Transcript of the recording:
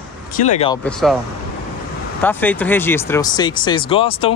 Que legal, pessoal. Tá feito o registro, eu sei que vocês gostam.